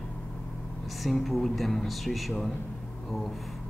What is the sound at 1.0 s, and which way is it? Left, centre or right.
A man's voice, centre.